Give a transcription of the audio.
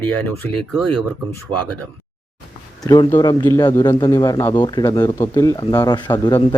Media ന്യൂസിലേക്ക് ഏവർക്കും സ്വാഗതം. തിരുവനന്തപുരം ജില്ലാ ദുരന്ത നിവാരണ അതോറിറ്റിയുടെ നേതൃത്വത്തിൽ അന്താരാഷ്ട്ര ദുരന്ത